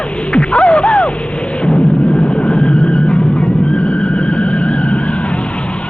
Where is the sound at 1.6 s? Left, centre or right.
Left.